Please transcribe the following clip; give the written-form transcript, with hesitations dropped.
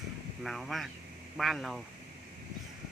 หนาวมากบ้านเรา